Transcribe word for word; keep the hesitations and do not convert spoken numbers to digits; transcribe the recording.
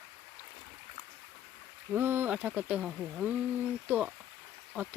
Ừ, ở thằng cái tự họ hưởng tua.